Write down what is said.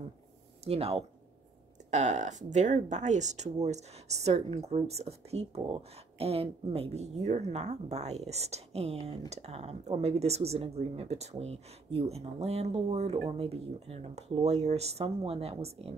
you know, very biased towards certain groups of people, and maybe you're not biased, and or maybe this was an agreement between you and a landlord, or maybe you and an employer, someone that was in